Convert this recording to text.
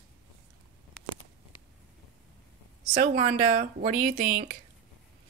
So Wanda, what do you think?